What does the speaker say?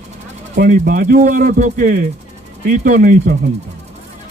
પણ એ બાજુવાળો ઠોકે એ તો નહીં સહન થાય.